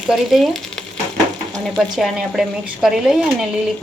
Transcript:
કરી દઈએ અને પછી આને આપણે મિક્સ કરી લઈએ અને લીલી.